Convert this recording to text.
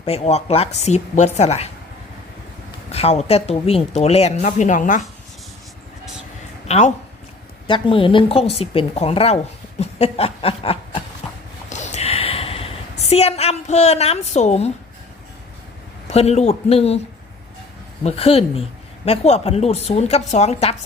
ไปออกหลักสิบเบิดสละ เข้าแต่ตัววิ่งตัวแล่นเนาะพี่น้องเนาะ เอา จักมือหนึ่งคงสิเป็นของเรา เซียนอำเภอน้ำโสม เพิ่นลูดหนึ่ง เมื่อคืนนี่แม่ครัวเพิ่นลูด0กับ2จับ